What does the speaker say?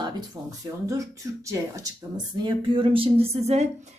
Sabit fonksiyondur. Türkçe açıklamasını yapıyorum şimdi size.